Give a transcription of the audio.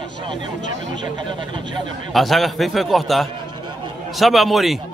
A zaga fez foi cortar. Sabe, Amorim?